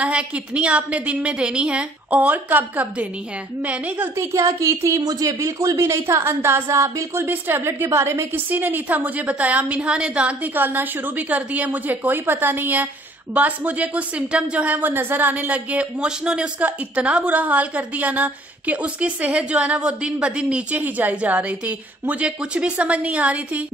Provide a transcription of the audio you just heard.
है, कितनी आपने दिन में देनी है और कब कब देनी है। मैंने गलती क्या की थी मुझे बिल्कुल भी नहीं था अंदाजा, बिल्कुल भी इस टैबलेट के बारे में किसी ने नहीं था मुझे बताया। मिन्हा ने दांत निकालना शुरू भी कर दिए, मुझे कोई पता नहीं है। बस मुझे कुछ सिम्टम जो है वो नजर आने लग गए। मोशनों ने उसका इतना बुरा हाल कर दिया ना कि उसकी सेहत जो है ना वो दिन ब दिन नीचे ही जाई जा रही थी। मुझे कुछ भी समझ नहीं आ रही थी।